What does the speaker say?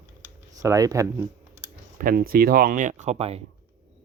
สไลด์แผ่นสีทองเนี่ยเข้าไป